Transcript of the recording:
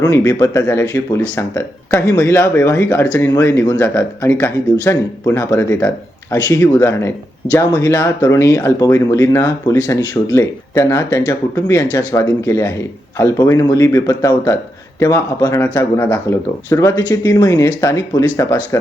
तरुणी बेपत्ता झाल्याचे पोलीस सांगतात. काही महिला वैवाहिक अडचणींमुळे निघून जातात आणि काही दिवसांनी पुन्हा परत येतात, अशीही उदाहरणं आहेत. ज्या महिला, तरुणी, अल्पवयीन मुलींना पोलिसांनी शोधले, त्यांना त्यांच्या कुटुंबियांच्या स्वाधीन केले आहे. अल्पवयीन मुली बेपत्ता होतात तेव्हा अपहरणाचा गुन्हा दाखल होतो. सुरुवातीचे 3 महिने स्थानिक पोलीस तपास करतात.